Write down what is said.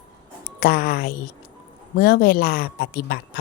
กาย เมื่อเวลาปฏิบัติ